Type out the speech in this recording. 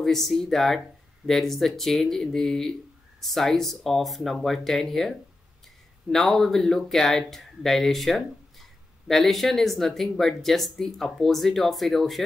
We see that there is the change in the size of number 10 here. Now we will look at dilation. Dilation is nothing but just the opposite of erosion.